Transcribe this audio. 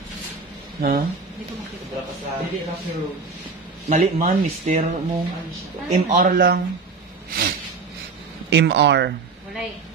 Ha? Hindi ko makita. Mali man, mister mo. MR lang. MR. Walay.